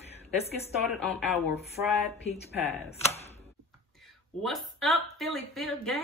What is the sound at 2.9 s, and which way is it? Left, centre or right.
Speech, centre.